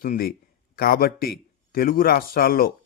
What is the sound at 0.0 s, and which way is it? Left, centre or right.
Speech, left.